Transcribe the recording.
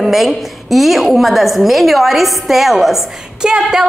Também e uma das melhores telas, que é a tela.